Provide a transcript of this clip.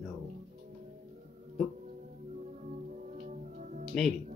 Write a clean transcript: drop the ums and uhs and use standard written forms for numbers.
No. Oop. Maybe.